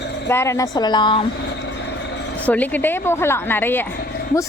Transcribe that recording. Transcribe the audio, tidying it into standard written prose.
வேற என்ன சொல்லலாம், சொல்லிக்கிட்டே போகலாம் நிறைய.